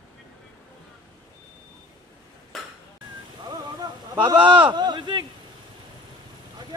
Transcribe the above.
बाबा।